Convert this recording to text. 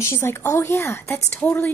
She's like, oh yeah, that's totally